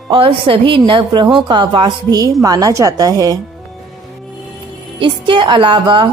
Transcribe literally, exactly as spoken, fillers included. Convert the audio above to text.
और सभी नवग्रहों का वास भी माना जाता है। इसके अलावा।